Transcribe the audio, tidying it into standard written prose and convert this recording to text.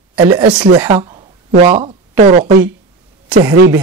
الأسلحة وطرق تهريبها.